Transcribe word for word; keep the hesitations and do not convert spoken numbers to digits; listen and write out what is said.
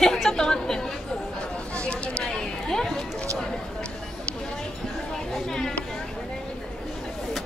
え、ちょっと待って。え。